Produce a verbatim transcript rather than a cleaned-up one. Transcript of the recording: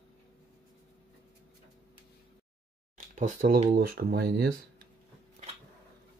По столовой ложке майонез.